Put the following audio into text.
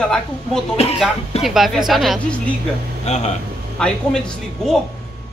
Lá que o motor vai ligar. Que vai Na verdade, funcionar. Ele desliga. Aham. Aí como ele desligou,